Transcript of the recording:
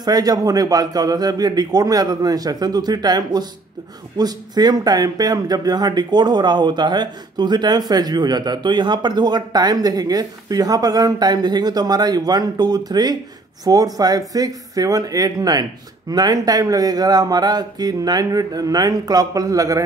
Fetch जब होने के बाद क्या होता था, जब ये डिकोड में आता था इंस्ट्रक्शन तो उसी टाइम उस सेम टाइम पे हम जब यहाँ डिकोड हो रहा होता है तो उसी टाइम फेच भी हो जाता है। तो यहाँ पर देखो अगर टाइम देखेंगे तो यहाँ पर अगर हम टाइम देखेंगे तो हमारा 1 2 3 4 5 6 7 8 9 9 टाइम लगेगा हमारा कि 9 क्लॉक पल्स लग रहे हैं।